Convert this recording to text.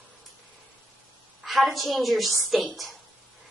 How to change your state.